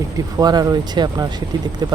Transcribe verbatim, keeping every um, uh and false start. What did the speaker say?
একটি ফোয়ারা রয়েছে, আপনারা সেটি দেখতে।